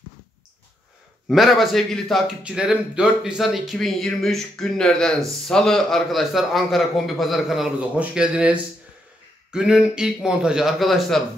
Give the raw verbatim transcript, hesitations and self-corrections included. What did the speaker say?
Merhaba sevgili takipçilerim. dört Nisan iki bin yirmi üç günlerden salı arkadaşlar, Ankara Kombi Pazarı kanalımıza hoş geldiniz. Günün ilk montajı arkadaşlar.